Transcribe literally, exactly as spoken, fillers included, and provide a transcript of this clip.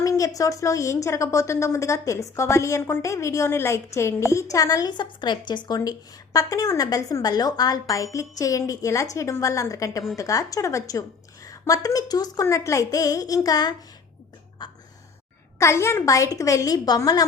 Coming ఎపిసోడ్స్లో ఏం జరగబోతుందో ముందుగా తెలుసుకోవాలి అనుకుంటే వీడియోని లైక్ చేయండి, ఛానల్ని సబ్స్క్రైబ్ చేసుకోండి, పక్కనే ఉన్న బెల్ సింబల్లో ఆల్ పై క్లిక్ చేయండి. ఇలా చేయడం వల్ల అందరికంటే ముందుగా చూడవచ్చు. మొత్తం మీరు చూసుకున్నట్లయితే ఇంకా కళ్యాణ్ బయటికి వెళ్ళి బొమ్మలు.